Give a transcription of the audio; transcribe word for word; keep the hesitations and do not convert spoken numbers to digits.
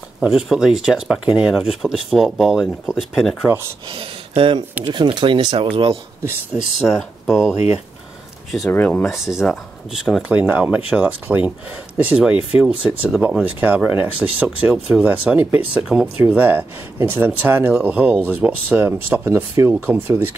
I've just put these jets back in here and I've just put this float ball in, put this pin across. Um, I'm just gonna clean this out as well. This, this uh, ball here, which is a real mess, is that. I'm just gonna clean that out, make sure that's clean. This is where your fuel sits at the bottom of this carburettor, and it actually sucks it up through there. So any bits that come up through there into them tiny little holes is what's um, stopping the fuel come through this